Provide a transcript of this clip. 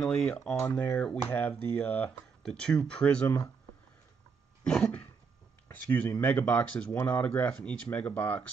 On there we have the two Prizm, excuse me, Megaboxes, one autograph in each mega box.